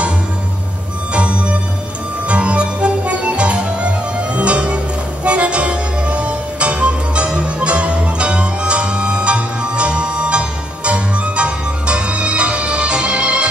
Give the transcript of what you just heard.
(no speech)